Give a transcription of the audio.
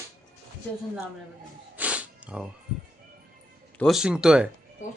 तिच्यापासून लांब राहा. हो, तोच शिंकतोय. तो.